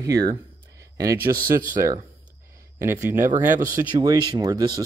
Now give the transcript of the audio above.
Here, and it just sits there. And if you never have a situation where this is